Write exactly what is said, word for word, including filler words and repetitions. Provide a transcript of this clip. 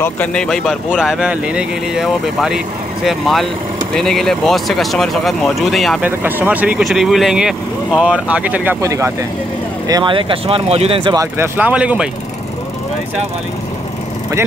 शौक करने भाई भरपूर आए हुए हैं लेने के लिए जो है वो व्यापारी से माल लेने के लिए बहुत से कस्टमर इस वक्त मौजूद हैं यहाँ पे। तो कस्टमर से भी कुछ रिव्यू लेंगे और आगे चल के आपको दिखाते हैं। ये हमारे कस्टमर मौजूद हैं, इनसे बात करते हैं। अस्सलाम वालेकुम भाई। भाई।